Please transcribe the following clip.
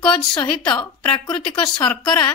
Glucose ସହିତ ପ୍ରାକୃତିକ ଶର୍କରା।